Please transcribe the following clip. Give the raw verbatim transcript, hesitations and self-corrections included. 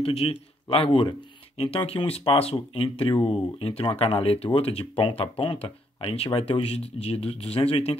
De largura. Então aqui um espaço entre, o, entre uma canaleta e outra, de ponta a ponta, a gente vai ter o de, de duzentos e oitenta.